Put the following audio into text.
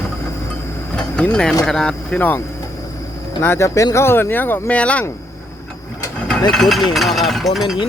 หินแน่นขนาดพี่น้อง น่าจะเป็นเขาเอิ้นหยังก็แม่ลัง ในจุดนี้เนาะครับ บ่แม่นหิน